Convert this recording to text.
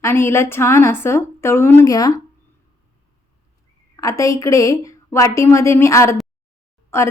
आणि हिला छान असं तळून घ्या. आता इकडे वाटीमध्ये मी अर्धा.